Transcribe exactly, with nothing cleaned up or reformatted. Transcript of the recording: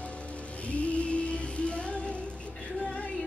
He is like a crying.